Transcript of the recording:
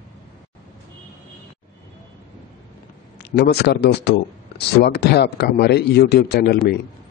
नमस्कार दोस्तों, स्वागत है आपका हमारे YouTube channel में।